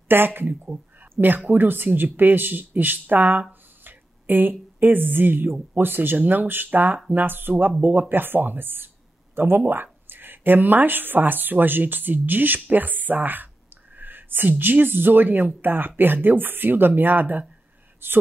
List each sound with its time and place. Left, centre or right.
0.1 s speech: right
13.9 s whispering: right
14.6 s speech: right